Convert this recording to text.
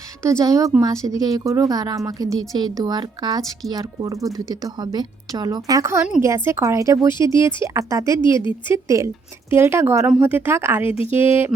তো যাই হোক, মা সেদিকে এ করুক, আর আমাকে দিচ্ছে এই ধোয়ার কাজ, কি আর করবো, ধুতে তো হবে। চলো এখন গ্যাসে কড়াইটা বসিয়ে দিয়েছি আর তাতে দিয়ে দিচ্ছি তেল। তেলটা গরম হতে থাক, আর এদিকে।